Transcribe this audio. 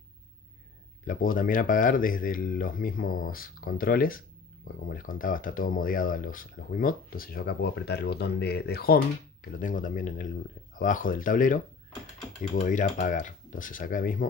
La puedo también apagar desde los mismos controles, porque como les contaba está todo modeado a los Wiimote. Entonces yo acá puedo apretar el botón de Home, que lo tengo también en el abajo del tablero, y puedo ir a apagar. Entonces acá mismo.